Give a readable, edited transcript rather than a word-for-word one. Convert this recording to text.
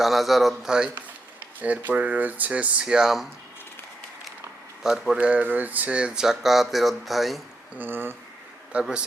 জানাজার অধ্যায়, এরপরে রয়েছে সিয়াম, তারপরে রয়েছে জাকাতের অধ্যায়, তারপরে।